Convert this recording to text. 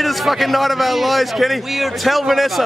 Weirdest fucking night of our lives, Kenny. Tell Vanessa.